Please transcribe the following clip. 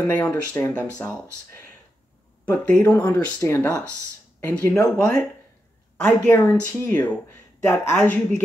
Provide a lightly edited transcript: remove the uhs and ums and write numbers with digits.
Than they understand themselves. But they don't understand us. And you know what? I guarantee you that as you begin